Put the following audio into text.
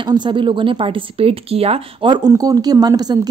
उन सभी लोगों ने पार्टिसिपेट किया और उनको उनके मनपसंद की।